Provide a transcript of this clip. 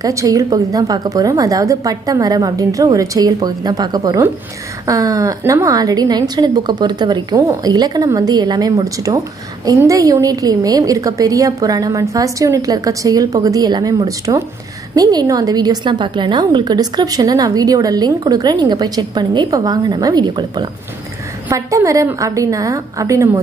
செய்யுள் பகுதி தான் பார்க்க போகிறோம். அதாவது பட்டமரம் அப்படின்ற ஒரு செய்யுள் பகுதி தான் பார்க்க போகிறோம். நம்ம already 9th standard புக்கை பொறுத்த வரைக்கும் இலக்கணம் வந்து எல்லாமே முடிச்சிட்டோம். இந்த யூனிட்லேயுமே இருக்க பெரிய புராணம் அண்ட் ஃபர்ஸ்ட் யூனிட்ல இருக்க செய்யுள் பகுதி எல்லாமே முடிச்சிட்டோம். நீங்கள் இன்னும் அந்த வீடியோஸ்லாம் பார்க்கலன்னா உங்களுக்கு டிஸ்கிரிப்ஷனில் நான் வீடியோட லிங்க் கொடுக்குறேன், நீங்கள் போய் செக் பண்ணுங்கள். இப்போ வாங்க நம்ம வீடியோக்குள்ள போகலாம். பட்டமரம் அப்படின்னும்.